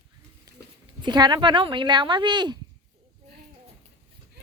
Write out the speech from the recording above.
สิขาน้ำปลานุ่มอีกแล้วมาพี่